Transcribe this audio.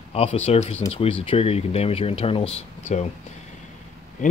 Off a surface and squeeze the trigger, you can damage your internals. So.